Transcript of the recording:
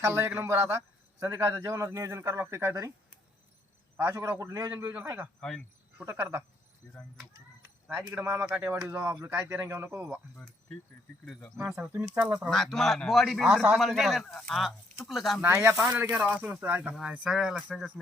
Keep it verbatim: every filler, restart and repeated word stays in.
खाल्ला एक नंबर. आता संध्याकाळचं जेवणाचं नियोजन करावं लागतं काहीतरी. अशोकराव, कुठं नियोजन बियोजन आहे का? आहे ना. कुठं करता? तिरंगाव करू. नाही, तिकडे मामा काटेवाडी जाऊ आपलं काय, तिरंगाव नको बाबा. बरं, ठीक आहे, तिकडे जा. माणसाला तुम्ही चालत राहा. नाही, तुम्हाला नाही, नाही. बॉडी बिल्डर तुम्हाला असं असतं का? नेलं, आ, चुकलं का आमचं? नाही, या पाहुण्याला घ्या राव, असं नसतं ऐका. नाही, सगळ्याला संगच.